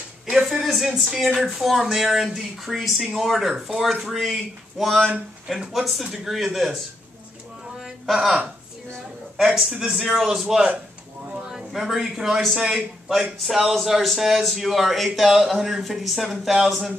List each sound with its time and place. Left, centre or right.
0.5 s a sound: centre
0.8 s speech: centre
8.1 s speech: centre
9.6 s a man's voice: centre
11.2 s a sound: right
11.5 s a man's voice: centre